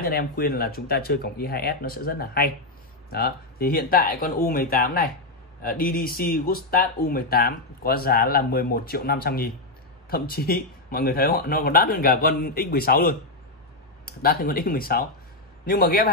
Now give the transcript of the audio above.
Nhân em khuyên là chúng ta chơi cổng I2S nó sẽ rất là hay. Đó, thì hiện tại con U18 này, DDC Gustard U18 có giá là 11.500.000. Thậm chí mọi người thấy không, nó còn đắt hơn cả con X16 luôn, đắt hơn con X16. Nhưng mà ghép.